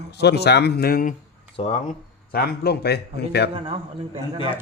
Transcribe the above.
ส่วนสาม หนึ่ง สอง สาม ลงไป เอา 18 ก่อน เอา 18 ก่อน 18